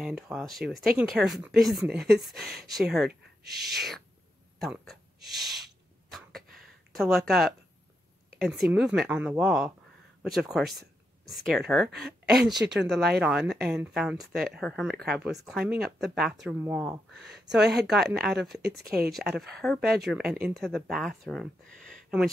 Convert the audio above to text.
And while she was taking care of business, she heard shh, thunk, shh, thunk, to look up and see movement on the wall, which of course scared her. And she turned the light on and found that her hermit crab was climbing up the bathroom wall. So it had gotten out of its cage, out of her bedroom, and into the bathroom. And when